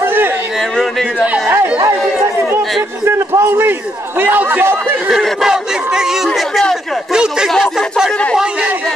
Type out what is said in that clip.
Man, real niggas out here. Hey, we taking more pictures than the police. We out there. Free America. You think this the first police?